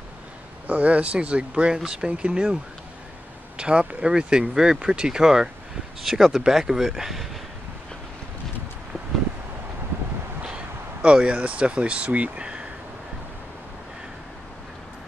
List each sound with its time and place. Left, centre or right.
0.7 s speech: right; by 7.2 s centre
10.4 s speech: centre